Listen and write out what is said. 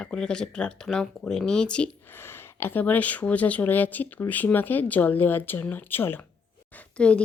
ঠাকুরের কাছে প্রার্থনাও করে নিয়েছি। একেবারে সোজা চলে যাচ্ছি তুলসী মাকে জল দেওয়ার জন্য। চলো তো এদিকে।